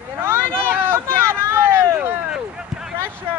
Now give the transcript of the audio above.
Get on it! Come on, Blue! Pressure!